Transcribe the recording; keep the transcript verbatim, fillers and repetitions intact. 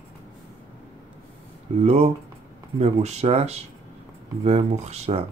לא מרושש ומוכשר.